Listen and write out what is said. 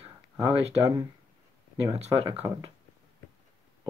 Habe ich dann, ne, mein zweiter Account.